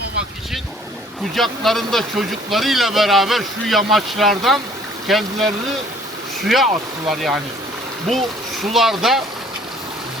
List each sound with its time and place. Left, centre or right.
1.4 s speech: centre
7.1 s speech: centre